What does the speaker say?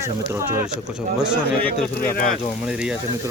છે મિત્રો, જોઈ શકો છો, 231 રૂપિયા ભાવ જોવા મળી રહ્યા છે મિત્રો.